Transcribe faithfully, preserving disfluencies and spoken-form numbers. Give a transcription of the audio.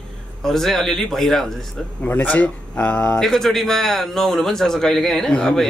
चाहिँ अलिअलि भइरहेको हुन्छ त्यस्तो। भनेपछि एकैचोटिमा नहुनु पनि सक्छ कहिलेकाहीँ होइन। अब।